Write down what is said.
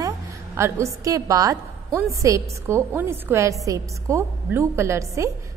और उसके बाद उन शेप्स को, उन स्क्वायर शेप्स को ब्लू कलर से।